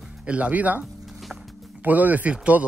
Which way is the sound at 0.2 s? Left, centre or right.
Right.